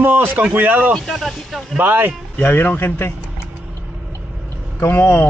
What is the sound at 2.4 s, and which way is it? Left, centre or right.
Speech, left.